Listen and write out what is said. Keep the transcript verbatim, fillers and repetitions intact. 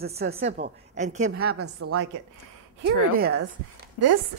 It's so simple, and Kim happens to like it. Here True. It is. This